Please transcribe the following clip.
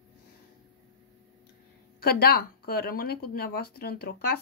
Că da, că rămâne cu dumneavoastră într-o casă.